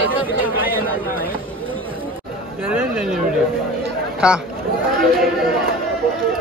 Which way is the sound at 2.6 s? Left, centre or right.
Centre.